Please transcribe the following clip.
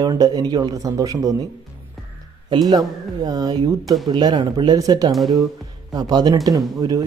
അതുകൊണ്ട് എനിക്ക് വളരെ സന്തോഷം തോന്നി. എല്ലാം യൂത്ത് പിള്ളേരാണ്, പിള്ളേർ സെറ്റാണ്. ഒരു 18-നും ഒരു